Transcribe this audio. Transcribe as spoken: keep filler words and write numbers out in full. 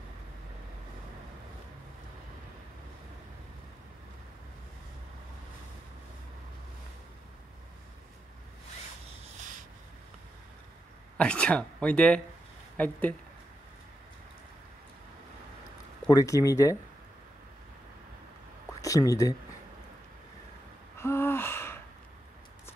ありちゃん、おいで。入って。これ君で。これ君で。はあ。